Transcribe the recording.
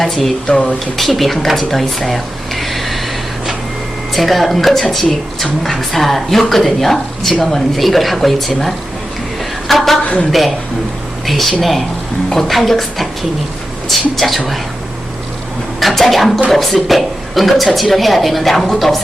가지 또 이렇게 팁이 한 가지 더 있어요. 제가 응급처치 전문 강사였거든요. 지금은 이제 이걸 하고 있지만 압박붕대 대신에 고탄력 스타킹이 진짜 좋아요. 갑자기 아무것도 없을 때 응급처치를 해야 되는데 아무것도 없을